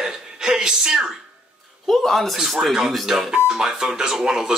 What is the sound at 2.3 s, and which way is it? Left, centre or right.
Speech, centre.